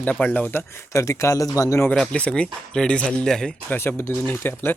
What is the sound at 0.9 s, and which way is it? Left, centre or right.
Speech, left.